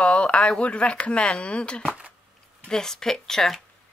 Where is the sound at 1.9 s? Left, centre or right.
Right.